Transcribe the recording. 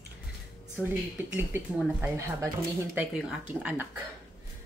So, ligpit-ligpit muna tayo habang hinihintay ko yung aking anak.